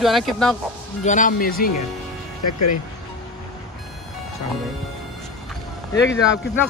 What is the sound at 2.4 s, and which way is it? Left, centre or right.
Speech, left.